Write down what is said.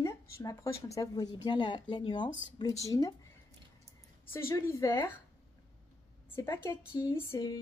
Je m'approche comme ça, vous voyez bien la nuance, bleu jean. Ce joli vert, c'est pas kaki, c'est